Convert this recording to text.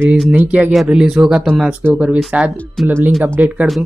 Release नहीं किया गया, रिलीज होगा तो मैं उसके ऊपर भी शायद मतलब लिंक अपडेट कर दूँ।